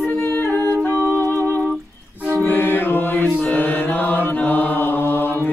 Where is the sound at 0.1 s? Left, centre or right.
Left.